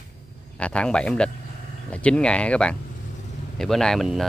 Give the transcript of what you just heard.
Tháng 7 âm lịch là 9 ngày ha các bạn. Thì bữa nay mình